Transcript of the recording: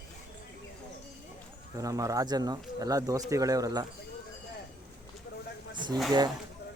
ಇದು ನಮ್ಮ ರಾಜನ್ನು, ಎಲ್ಲ ದೋಸ್ತಿಗಳೇ ಅವರೆಲ್ಲ. ಸೀಗೆ.